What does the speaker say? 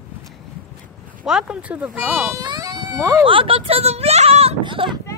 Welcome to the vlog. Move. Welcome to the vlog.